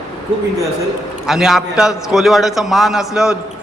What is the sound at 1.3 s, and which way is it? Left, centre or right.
A man's voice, centre.